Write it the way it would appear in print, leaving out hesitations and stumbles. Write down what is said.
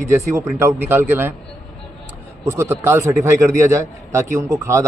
जैसे ही वो print out निकाल के लाएं उसको तत्काल सर्टिफाई कर दिया जाए ताकि उनको खाद।